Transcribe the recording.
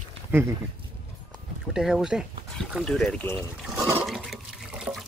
What the hell was that? Come do that again.